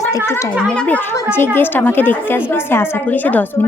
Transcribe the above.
একটু টাইম লাগবে। যে গেস্ট আমাকে দেখতে আসবে সে আশা করি সে 10 মিনিট।